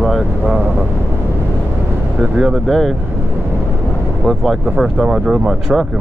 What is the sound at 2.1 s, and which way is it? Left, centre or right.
Speech, right.